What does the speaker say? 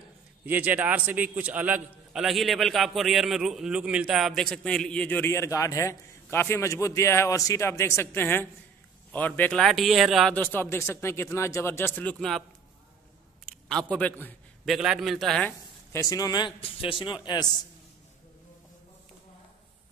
ये ZR से भी कुछ अलग अलग ही लेवल का आपको रियर में लुक मिलता है। आप देख सकते हैं ये जो रियर गार्ड है काफ़ी मजबूत दिया है और सीट आप देख सकते हैं और बैकलाइट ये है रहा दोस्तों। आप देख सकते हैं कितना ज़बरदस्त लुक में आपको बैकलाइट मिलता है फैसिनो में, फैसिनो S।